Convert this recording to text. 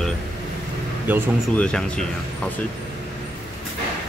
油葱酥的香气啊，好吃。